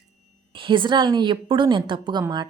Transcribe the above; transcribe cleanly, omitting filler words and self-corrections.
హిజ్రాల్ని ఎప్పుడూ నేను తప్పుగా.